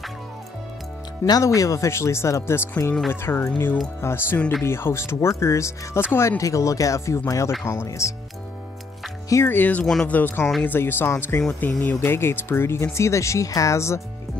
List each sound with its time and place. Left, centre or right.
1.4 s speech: left
9.5 s speech: left